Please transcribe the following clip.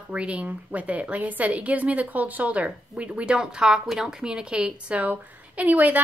Reading with it. Like I said, it gives me the cold shoulder. We don't talk, we don't communicate. So anyway,